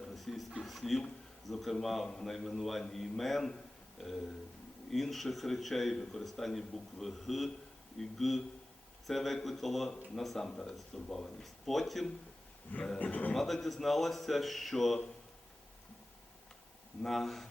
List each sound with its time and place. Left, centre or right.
0.1 s a sound: centre
1.8 s a man's voice: centre
4.9 s a man's voice: centre
13.0 s speech: left
13.3 s a man's voice: centre
17.0 s a man's voice: centre